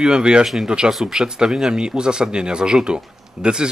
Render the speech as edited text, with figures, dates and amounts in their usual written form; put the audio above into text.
Wyjaśnień do czasu przedstawienia mi uzasadnienia zarzutu. Decyzja.